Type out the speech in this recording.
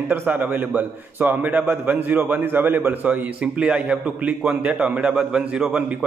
Centers are available. So Ahmedabad 101 is available. So simply I have to click on that Ahmedabad 101 because